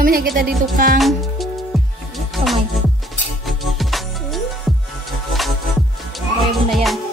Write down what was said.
Namanya kita di tukang somai. Apa ya Bunda ya?